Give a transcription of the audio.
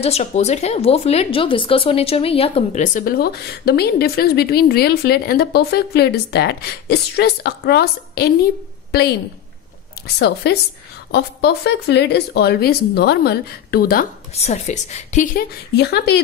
Just opposite है, वो fluid जो viscous हो nature में या compressible हो। The main difference between real fluid and the perfect fluid is that stress across any plane surface of perfect fluid is always normal to the surface. ठीक है, यहाँ पे।